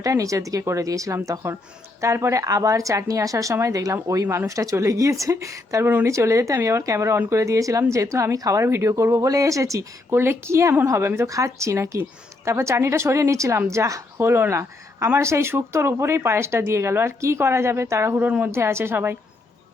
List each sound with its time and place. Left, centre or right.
0.0 s speech: right
2.4 s speech: right
5.8 s speech: right
6.1 s speech: right
9.1 s speech: right
10.2 s speech: right
11.3 s speech: right
14.2 s speech: right
18.2 s speech: right
18.5 s speech: right